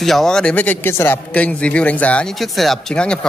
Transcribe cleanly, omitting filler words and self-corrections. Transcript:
Xin chào các bác đến với kênh xe đạp, kênh review đánh giá những chiếc xe đạp chính hãng nhập khẩu.